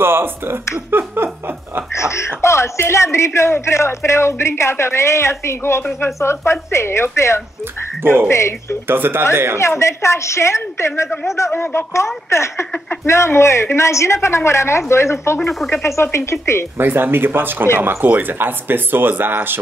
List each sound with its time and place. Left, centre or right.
0.0 s speech: right
2.0 s speech: left
8.0 s speech: right
8.3 s speech: left
8.8 s speech: right
9.6 s speech: left
16.7 s speech: right